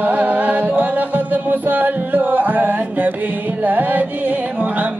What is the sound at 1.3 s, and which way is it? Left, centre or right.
Music, right.